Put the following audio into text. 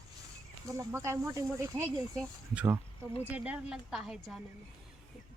મતલબ મકાઈ મોટી મોટી થઈ ગઈ છે. જો. તો મુझे ડર लगता है जाने में.